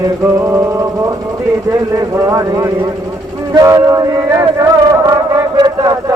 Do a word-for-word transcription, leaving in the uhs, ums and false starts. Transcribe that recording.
গো বন্দি জেল ঘরে, জলদি এসো হানিফ চাচা।